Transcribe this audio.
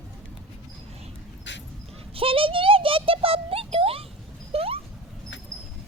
ছেড়ে দিলে যেতে পারবি তুই?